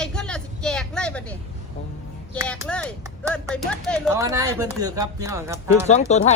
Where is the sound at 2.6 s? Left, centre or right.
Centre.